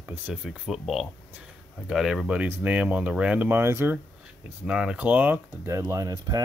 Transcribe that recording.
Pacific football. I got everybody's name on the randomizer. It's 9 o'clock. The deadline has passed.